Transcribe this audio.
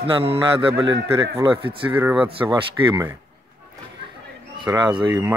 Надо, блин, переквалифицироваться в Ашкымы. Сразу и.